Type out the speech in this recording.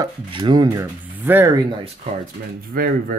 Jr. Very nice cards, man. Very, very